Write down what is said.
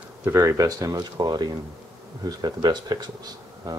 the very best image quality and who's got the best pixels.